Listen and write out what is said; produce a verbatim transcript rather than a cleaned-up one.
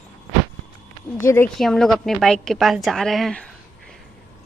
ये देखिए हम लोग अपने बाइक के पास जा रहे हैं।